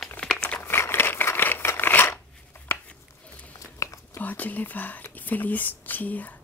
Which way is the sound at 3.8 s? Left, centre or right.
Left.